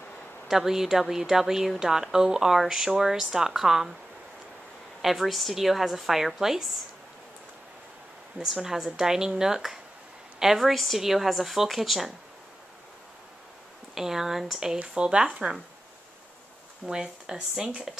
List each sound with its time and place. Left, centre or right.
0.5 s speech: centre
5.0 s a woman's voice: centre
8.4 s a woman's voice: centre
13.9 s speech: centre
16.8 s speech: centre